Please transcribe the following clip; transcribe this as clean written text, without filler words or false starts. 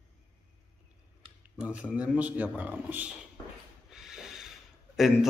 Lo encendemos y apagamos.